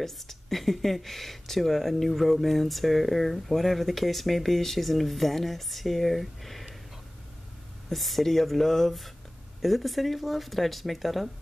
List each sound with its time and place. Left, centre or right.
0.0 s speech: centre
7.9 s speech: centre